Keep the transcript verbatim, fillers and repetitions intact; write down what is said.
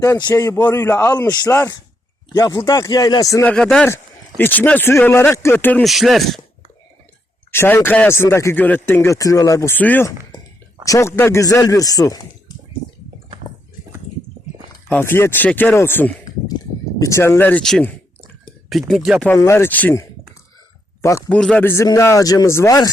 Şeyi boruyla almışlar. Yapıldak Yaylası'na kadar içme suyu olarak götürmüşler. Şahin Kayası'ndaki göletten götürüyorlar bu suyu. Çok da güzel bir su. Afiyet şeker olsun. İçenler için, piknik yapanlar için. Bak burada bizim ne ağacımız var?